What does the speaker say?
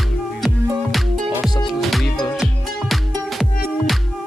View of Sutlej River.